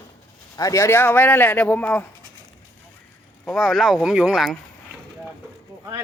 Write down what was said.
เดี๋ยวเอาไว้นั่นแหละเดี๋ยวผมเอา เพราะว่าเหล้าผมอยู่ข้างหลัง